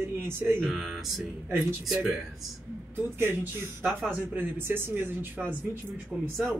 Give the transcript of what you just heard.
Experiência aí. Ah, sim. A gente pega tudo que a gente está fazendo, por exemplo, se esse mês a gente faz 20 mil de comissão,